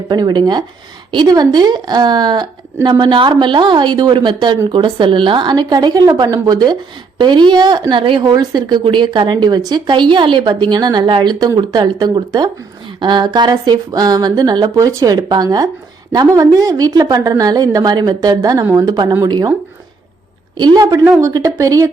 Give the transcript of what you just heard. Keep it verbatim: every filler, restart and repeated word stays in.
பண்ணி விடுங்க. இது வந்து நம்ம நார்மலாக இது ஒரு மெத்தட்னு கூட சொல்லலாம். ஆனால் கடைகளில் பண்ணும்போது பெரிய நிறைய ஹோல்ஸ் இருக்கக்கூடிய கரண்டி வச்சு கையாலே பார்த்தீங்கன்னா நல்லா அழுத்தம் கொடுத்து அழுத்தம் கொடுத்து காரா சேவ் வந்து நல்லா பொரிச்சு எடுப்பாங்க. நம்ம வந்து வீட்டில் பண்ணுறதுனால இந்த மாதிரி மெத்தட் தான் நம்ம வந்து பண்ண முடியும். இல்லை அப்படின்னா உங்ககிட்ட பெரிய